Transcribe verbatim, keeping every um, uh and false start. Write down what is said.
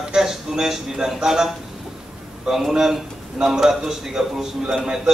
Cash tunai sebidang tanah bangunan enam ratus tiga puluh sembilan meter.